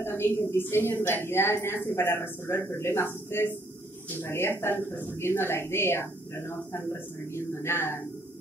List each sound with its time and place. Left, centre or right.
0.0 s a woman's voice: left